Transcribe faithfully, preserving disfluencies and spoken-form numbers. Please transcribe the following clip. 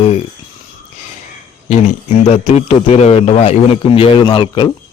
இனி இந்த தீட்டு தீர வேண்டுமா? இவனுக்கும் ஏழு நாட்கள்.